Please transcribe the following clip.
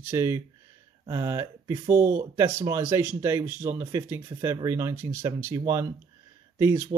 Before Decimalisation Day, which is on the 15th of February 1971, these